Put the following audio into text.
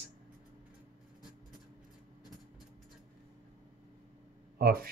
of.